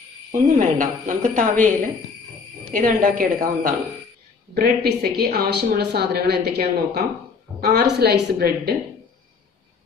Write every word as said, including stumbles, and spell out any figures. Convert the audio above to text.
ഒന്നും വേണ്ട, നമുക്ക് തവയിൽ ഇത് ഉണ്ടാക്കിയെടുക്കാവുന്നതാണ്. ബ്രെഡ് പിസ്സയ്ക്ക് ആവശ്യമുള്ള സാധനങ്ങൾ എന്തൊക്കെയാണെന്ന് നോക്കാം. ആറ് സ്ലൈസ് ബ്രെഡ്,